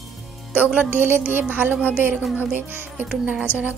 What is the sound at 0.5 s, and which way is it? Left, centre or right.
A woman's voice, right.